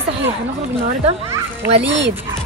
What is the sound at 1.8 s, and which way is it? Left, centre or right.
Speech, right.